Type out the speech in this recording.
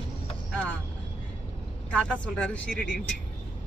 தாத்தா சொல்றாரு ஷீரடின்ட்டு.